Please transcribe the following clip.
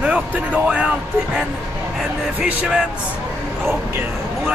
Nöten idag är alltid en Fisherman's och några.